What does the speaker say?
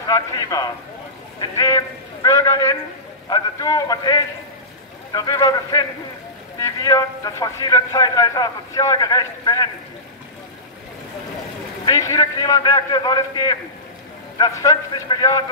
Rat Klima, in dem BürgerInnen, also du und ich, darüber befinden, wie wir das fossile Zeitalter sozial gerecht beenden. Wie viele Klimamärkte soll es geben? Dass 50 Milliarden